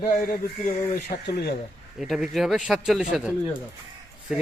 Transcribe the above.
এটা বিক্রি হবে ভাই 47,000। এটা বিক্রি হবে 47,000। 47,000।